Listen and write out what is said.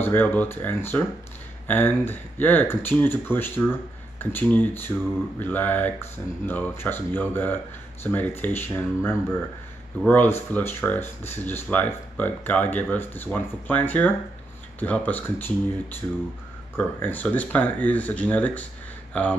Available to answer. And yeah, continue to push through, continue to relax and try some yoga, some meditation. Remember, the world is full of stress. This is just life, but God gave us this wonderful plant here to help us continue to grow. And so this plant is a genetics.